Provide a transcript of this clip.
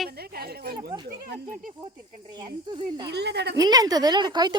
ಇನ್ನೆಂತದ ಎಲ್ಲ ಕೈ.